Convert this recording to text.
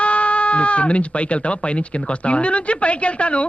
నువ్వు కింద నుంచి పైకి వెళ్తావా, పైనుంచి కిందకి వస్తావా? కింది నుంచి పైకి వెళ్తాను.